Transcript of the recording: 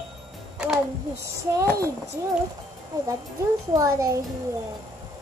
When he say juice, I got juice water here.